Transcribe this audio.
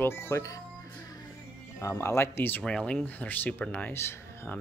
Real quick, I like these railings. They're super nice.